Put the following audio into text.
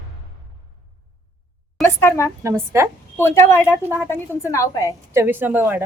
नमस्कार मॅम. नमस्कार. कोणत्या वार्डातून आहात आणि तुमचं नाव काय आहे? 24 नंबर वार्ड.